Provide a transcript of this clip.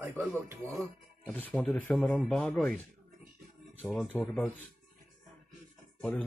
I got about tomorrow. I just wanted to film it on Bargoed. That's all I'll talk about. What is